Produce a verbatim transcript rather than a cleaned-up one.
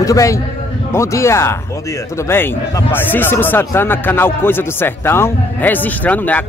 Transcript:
Muito bem, bom dia. Bom dia. Tudo bem? Paz, Cícero Santana, canal Coisa do Sertão, registrando, né, a